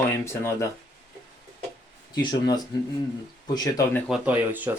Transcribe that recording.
Треба. Ті, що в нас посчитав, не вистачає, ось зараз.